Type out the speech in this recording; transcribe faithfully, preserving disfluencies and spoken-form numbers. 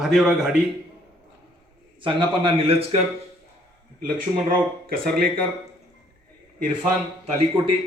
Mahadevrao Ghadi, Sangappanna Nilajkar, Laxmanrao Kasarlekar, Irfan Talikote.